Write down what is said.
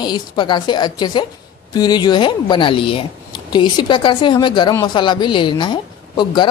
इस प्रकार से अच्छे से प्यूरी जो है बना ली है। तो इसी प्रकार से हमें गरम मसाला भी ले लेना है और गरम।